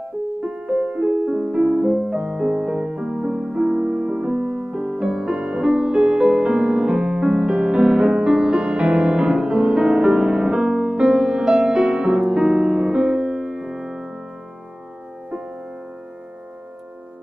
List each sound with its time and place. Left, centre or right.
0.4 s music: right
3.1 s music: centre